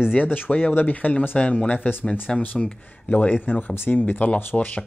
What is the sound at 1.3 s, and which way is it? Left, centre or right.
Speech, left.